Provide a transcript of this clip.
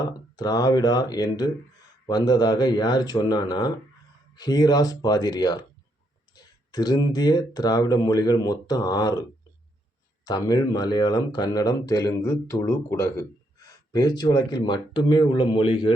திராவிடா என்று வந்ததாக யார் சொன்னானா ஹீராஸ் பாதிரியார். திருந்திய திராவிட மொழிகள் மொத்தம் 6. தமிழ், மலையாளம், கன்னடம், தெலுங்கு, துளு, குடகு. பேச்சு வழக்கில் மட்டுமே உள்ள மொழிகள்.